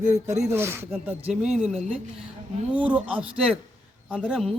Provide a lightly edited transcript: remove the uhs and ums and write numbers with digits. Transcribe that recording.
ಖರೀದಿ ಮಾಡಿರ್ತಕ್ಕಂಥ ಜಮೀನಿನಲ್ಲಿ 3 ಅಪ್ಸ್ಟೇರ್ ಅಂದರೆ.